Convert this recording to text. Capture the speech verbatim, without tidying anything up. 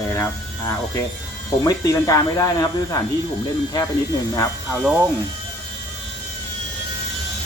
นะครับ อ่าโอเค ผมไม่ตีลังกาไม่ได้นะครับด้วยสถานที่ที่ผมเล่นมันแคบไปนิดนึงนะครับ เอาลง